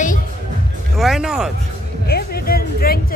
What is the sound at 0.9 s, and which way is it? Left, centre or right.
Speech, centre.